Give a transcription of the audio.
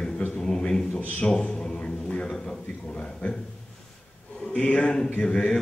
In questo momento soffrono in maniera particolare. È anche vero.